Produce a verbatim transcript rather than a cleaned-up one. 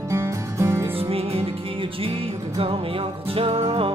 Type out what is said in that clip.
It's me, the K O G, you can call me Uncle John.